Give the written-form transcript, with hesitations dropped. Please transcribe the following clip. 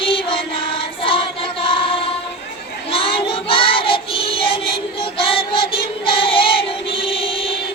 ಜೀವನ ಸಾರ್ಥಕ. ನಾನು ಭಾರತೀಯನೆಂದು ಗರ್ವದಿಂದ ಹೇಳು ನೀ.